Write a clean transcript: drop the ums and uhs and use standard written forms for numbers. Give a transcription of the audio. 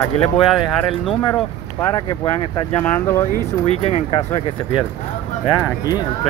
Aquí les voy a dejar el número para que puedan estar llamándolo y se ubiquen en caso de que se pierdan. Vean, aquí en